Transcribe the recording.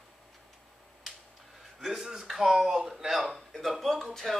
This is called, now the book will tell